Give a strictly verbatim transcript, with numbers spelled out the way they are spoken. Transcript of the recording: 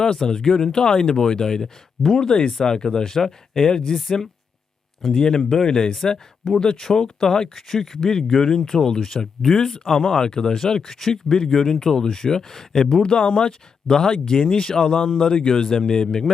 Hatırlarsanız görüntü aynı boydaydı. Burada ise arkadaşlar eğer cisim diyelim böyleyse burada çok daha küçük bir görüntü oluşacak. Düz ama arkadaşlar küçük bir görüntü oluşuyor. E burada amaç daha geniş alanları gözlemleyebilmek.